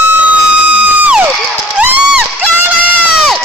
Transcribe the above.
Scarlett!